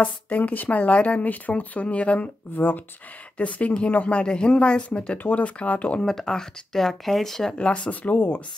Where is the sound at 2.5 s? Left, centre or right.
Left; by 5.2 s centre.